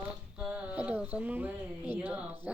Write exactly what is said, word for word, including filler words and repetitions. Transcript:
Hadi o zaman videomuza.